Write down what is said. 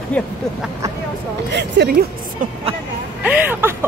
Seryoso? Seryoso. Talaga?